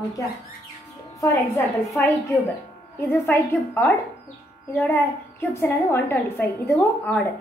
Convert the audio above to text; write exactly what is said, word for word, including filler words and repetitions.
Okay, for example five cube. இது five cube add. இதோட cubes என்னது one twenty five. இதுவும் ஆட்.